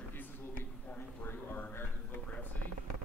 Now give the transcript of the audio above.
The pieces we'll be performing for you are American Folk Rhapsody,